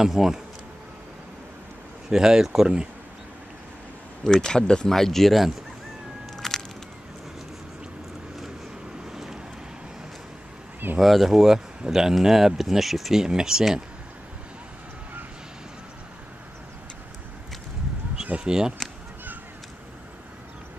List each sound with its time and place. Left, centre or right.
0.0 s speech: centre
2.0 s speech: centre
4.2 s speech: centre
6.3 s a sound: centre
9.1 s vehicle: centre
11.0 s speech: centre
18.2 s a sound: right